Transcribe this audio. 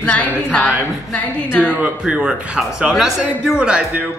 Of the time 99. Do pre-workout. So I'm not saying do what I do,